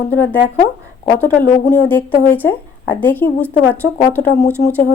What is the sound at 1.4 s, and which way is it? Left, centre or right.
Speech, left.